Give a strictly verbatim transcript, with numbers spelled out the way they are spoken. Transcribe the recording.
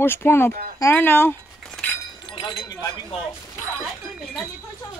Where's Pornhub? I don't know. 我手影認係邊個？喺對面啊，你推出去。